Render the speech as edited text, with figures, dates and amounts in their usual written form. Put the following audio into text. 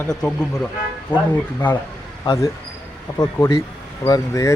அங்கே தொங்கும் மரம் பொண்ணு வீட்டு மேலே அது. அப்புறம் கொடி பாருங்க. இந்த.